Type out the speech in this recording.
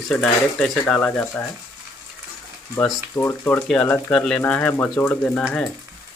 इसे डायरेक्ट ऐसे डाला जाता है, बस तोड़ तोड़ के अलग कर लेना है, मचोड़ देना है।